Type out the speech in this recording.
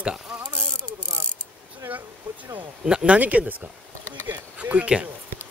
か。あの辺のとことか、それがこっちの。何県ですか？福井県。福井県。